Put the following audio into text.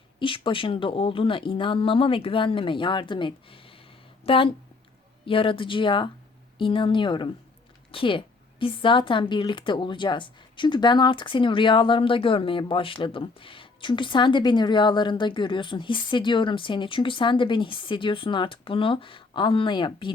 İş başında olduğuna inanmama ve güvenmeme yardım et. Ben yaratıcıya inanıyorum ki biz zaten birlikte olacağız. Çünkü ben artık seni rüyalarımda görmeye başladım. Çünkü sen de beni rüyalarında görüyorsun. Hissediyorum seni. Çünkü sen de beni hissediyorsun artık, bunu anlayabiliyorum.